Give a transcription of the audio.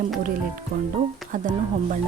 ಉರಿಲಿಟ್ಕೊಂಡು ಅದನ್ನು ಹೊಂಬಣ್ಣ.